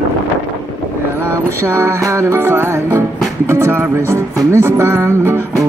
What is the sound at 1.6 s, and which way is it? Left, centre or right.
Music, right.